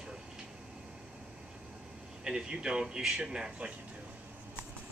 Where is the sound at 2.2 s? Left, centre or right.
Centre.